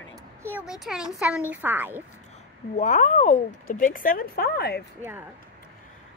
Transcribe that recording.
He'll be turning 75. Wow, the big 7-5. Yeah.